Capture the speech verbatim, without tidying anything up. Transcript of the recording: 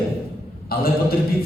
Але потерпів.